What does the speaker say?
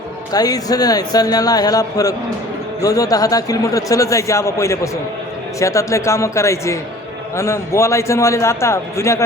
काहीच नाही चालण्याला ह्याला फरक. जवळजवळ 10-10 किलोमीटर चलत जायचे आबा पहिल्यापासून, शेतातले कामं करायचे आणि बोलायचं वाले आता जुन्या.